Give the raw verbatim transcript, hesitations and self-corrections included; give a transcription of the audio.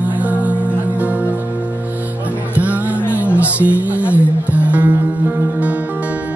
Ang tanging sinta.